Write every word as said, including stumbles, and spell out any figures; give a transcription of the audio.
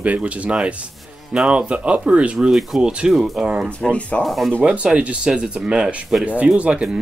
Bit, which is nice. Now the upper is really cool too. Um, It's really on, soft. On the website it just says it's a mesh, but it Yeah. feels like a